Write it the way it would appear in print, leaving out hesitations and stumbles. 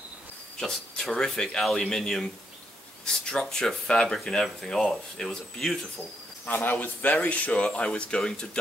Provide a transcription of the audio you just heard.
Just terrific aluminium structure, fabric and everything. Oh, it was beautiful. And I was very sure I was going to